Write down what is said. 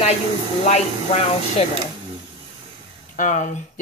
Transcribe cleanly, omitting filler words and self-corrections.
I use light brown sugar.